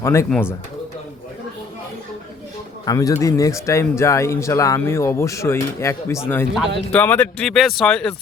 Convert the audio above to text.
অনেক মজা। আমি যদি নেক্সট টাইম যাই ইনশাল্লাহ আমি অবশ্যই এক পিস নয়। তো আমাদের ট্রিপে